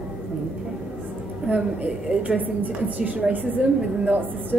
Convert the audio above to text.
Addressing institutional racism within the art system.